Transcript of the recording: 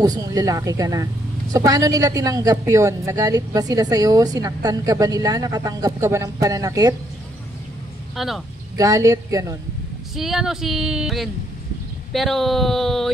Pusong lalaki ka na. So, paano nila tinanggap yon? Nagalit ba sila sa'yo? Sinaktan ka ba nila? Nakatanggap ka ba ng pananakit? Ano? Galit, ganun. Si ano, si rin. Pero.